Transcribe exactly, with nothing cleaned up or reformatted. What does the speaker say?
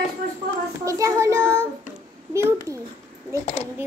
এটা হলো বিউটি, দেখুন।